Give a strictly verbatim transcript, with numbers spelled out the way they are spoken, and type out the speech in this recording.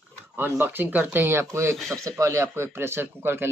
Unboxing करते हैं। आपको एक सबसे पहले आपको एक प्रेशर कुकर का।